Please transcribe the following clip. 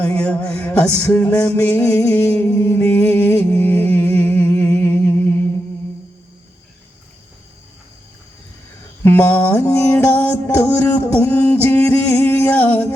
അസ്ലമീനെ. മാഞ്ഞിടാത്തൊരു പുഞ്ചിരിയാൽ.